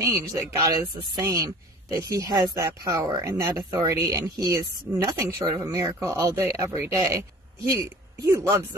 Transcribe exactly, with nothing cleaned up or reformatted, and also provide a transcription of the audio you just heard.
That God is the same, that he has that power and that authority, and he is nothing short of a miracle all day, every day. He, he loves